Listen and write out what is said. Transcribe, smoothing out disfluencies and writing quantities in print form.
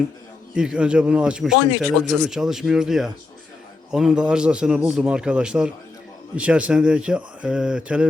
İlk önce bunu açmıştım. 13.30. Televizyonu çalışmıyordu ya. Onun da arızasını buldum arkadaşlar. İçerisindeki televizyon.